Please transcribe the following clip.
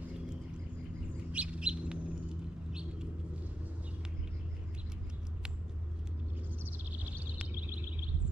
(no speech)